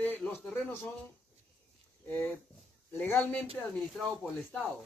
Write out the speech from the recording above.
Los terrenos son legalmente administrados por el Estado.